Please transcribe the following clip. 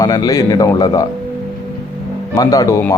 மனநிலை என்னிடம் உள்ளதா? மன்றாடுவோமா?